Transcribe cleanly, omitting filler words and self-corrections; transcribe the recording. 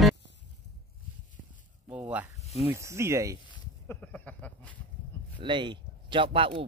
ပဝဲ မုၢ်သံဒီးအံၤ လၢ ကၠီပှၢ်အိၣ်